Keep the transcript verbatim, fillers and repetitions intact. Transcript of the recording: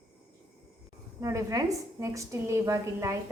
ನೋಡಿ friends, next ಇಲ್ಲಿ ಇವಾಗಿಲ್ಲ ಆಯ್ತು.